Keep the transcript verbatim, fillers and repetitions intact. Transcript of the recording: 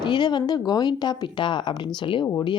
இதை வந்து கோயின்டா பிட்டா அப்படின்னு சொல்லி ஒடியா.